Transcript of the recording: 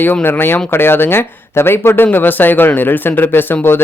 நிர்ணயம் கிடையாதுங்க. தேவைப்படும் விவசாயிகள் நேரில் சென்று பேசும்போது.